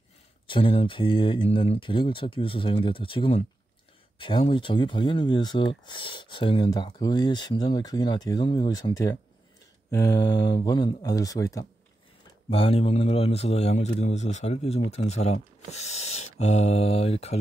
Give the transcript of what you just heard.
전에는 폐에 있는 결핵을 찾기 위해서 사용되었다. 지금은 폐암의 조기 발견을 위해서 사용된다. 그 외에 심장의 크기나 대동맥의 상태 보면 알 수가 있다. 많이 먹는 걸 알면서도 양을 줄이면서 살을 빼지 못한 사람.